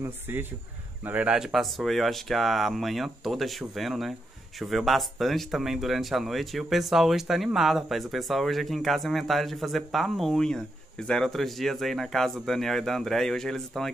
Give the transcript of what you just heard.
No sítio. Na verdade, passou eu acho que a manhã toda chovendo, né? Choveu bastante também durante a noite e o pessoal hoje tá animado, rapaz. O pessoal hoje aqui em casa inventaram de fazer pamonha. Fizeram outros dias aí na casa do Daniel e da André e hoje eles estão aqui.